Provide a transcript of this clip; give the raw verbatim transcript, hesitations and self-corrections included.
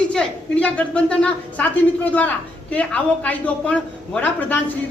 છે ઇન્ડિયા ગઠબંધનના સાથી મિત્રો દ્વારા કે આવો કાયદો પણ વડાપ્રધાન શ્રી.